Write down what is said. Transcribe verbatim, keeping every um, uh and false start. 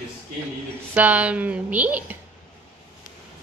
Some meat.